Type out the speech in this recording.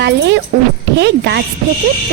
সকালে উঠে গাছ থেকে।